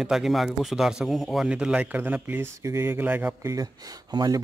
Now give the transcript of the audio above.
ताकि मैं आगे को सुधार सकूँ। और नहीं तो लाइक कर देना प्लीज़, क्योंकि एक लाइक आपके लिए हमारे लिए।